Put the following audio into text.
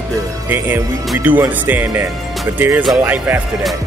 And we do understand that. But there is a life after that.